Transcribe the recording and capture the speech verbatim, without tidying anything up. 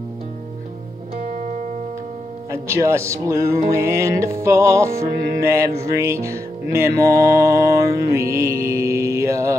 I just flew in to fall from every memory.